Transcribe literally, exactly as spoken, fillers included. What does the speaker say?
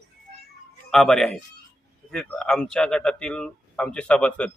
आभारी आहे. तसेच आमच्या गटातील आमचे सभासद.